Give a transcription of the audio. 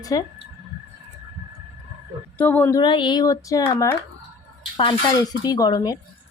তো বন্ধুরা, এই হচ্ছে আমার পান্তা রেসিপি গরমের।